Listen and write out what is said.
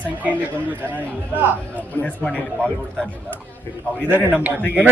ಸಂಖ್ಯೆಯಲ್ಲಿ ಬಂದು ಜನ ಇವತ್ತು ಪುಣ್ಯಸ್ಮರಣೆಯಲ್ಲಿ ಪಾಲ್ಗೊಳ್ತಾ ಇರಲಿಲ್ಲ. ಅವರಿದ್ದಾರೆ ನಮ್ಮ ಜೊತೆಗೆ.